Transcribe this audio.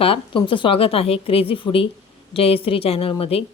तुमचं स्वागत आहे क्रेझी फूडी जयश्री चॅनलमध्ये.